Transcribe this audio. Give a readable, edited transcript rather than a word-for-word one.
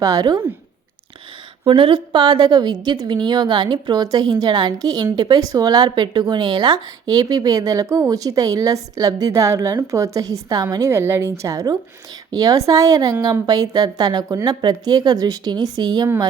పునరుత్పాదక విద్యుత్ వినియోగాన్ని ప్రోత్సహించడానికి ఇంటిపై సోలార్ పెట్టుకునేలా ఏపీ పేదలకు ఉచిత ఇళ్ల లబ్ధిదారులను ప్రోత్సహిస్తామని వెల్లడించారు. వ్యవసాయ రంగంపై తనకున్న ప్రత్యేక దృష్టిని సీఎం.